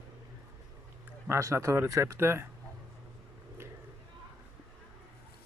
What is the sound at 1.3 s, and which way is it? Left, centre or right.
Speech, right.